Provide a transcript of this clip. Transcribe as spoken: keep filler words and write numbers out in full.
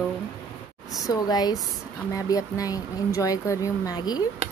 So guys, मैं अभी अपना इंजॉय कर रही हूँ मैगी।